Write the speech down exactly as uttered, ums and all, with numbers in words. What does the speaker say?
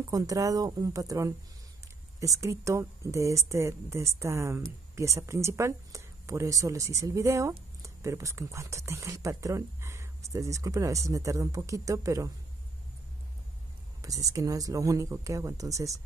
Encontrado un patrón escrito de este, de esta pieza principal, por eso les hice el video, pero pues que en cuanto tenga el patrón, ustedes disculpen, a veces me tarda un poquito, pero pues es que no es lo único que hago, entonces.